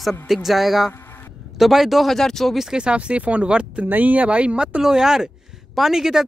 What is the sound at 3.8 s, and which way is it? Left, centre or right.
Speech, right.